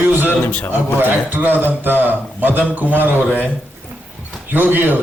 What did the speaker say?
Producer ನಿಮಿಷ, ಹಾಗೂ actor ಆದಂತ ಮದನ್ ಕುಮಾರ್ ಅವರೇ, ಯೋಗಿ ಅವರೇ.